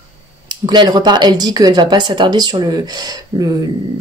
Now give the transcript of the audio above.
Donc là, elle repart, elle dit qu'elle va pas s'attarder sur le